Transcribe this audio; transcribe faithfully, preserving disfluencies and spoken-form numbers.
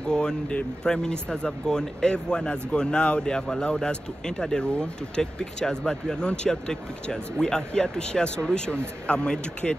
Gone, the prime ministers have gone, everyone has gone. Now they have allowed us to enter the room to take pictures, but we are not here to take pictures. We are here to share solutions. I'm educated.